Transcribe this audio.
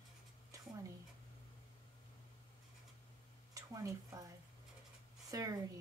20, 25, 30.